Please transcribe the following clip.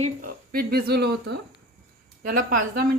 पीठ भिजवलं होतं, याला 5-10 मिनिट.